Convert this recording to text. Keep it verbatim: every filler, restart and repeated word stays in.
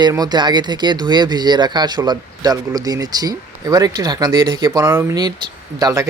এর মধ্যে আগে থেকে ধুয়ে ভিজিয়ে রাখা ছোলার ডালগুলো দিয়ে নিচ্ছি। এবার একটি ঢাকনা দিয়ে ঢেকে পনেরো মিনিট ডালটাকে।